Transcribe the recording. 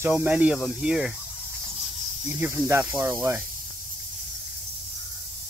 So many of them here. You can hear from that far away.